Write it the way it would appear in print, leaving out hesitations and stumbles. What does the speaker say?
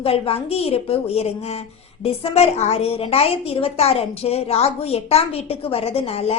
உங்கள் வங்கி இருப்பு உயருங்க. டிசம்பர் 6, 2026 அன்று ராகு 8ஆம் வீட்டுக்கு வர்றதுனால.